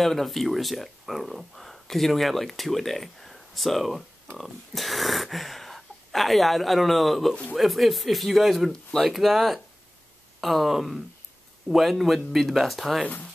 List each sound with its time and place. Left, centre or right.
0.0 s speech: centre
13.0 s speech: left